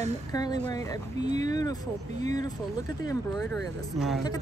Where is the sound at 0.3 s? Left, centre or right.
Centre.